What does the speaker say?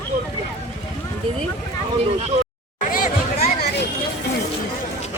दीदी.